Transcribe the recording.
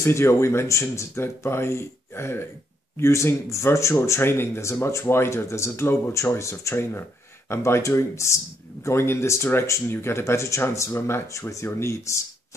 Video we mentioned that by using virtual training, there's a much wider, there's a global choice of trainer. And by going in this direction, you get a better chance of a match with your needs.